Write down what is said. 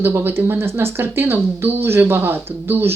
Додати. У мене нас картинок дуже багато, дуже.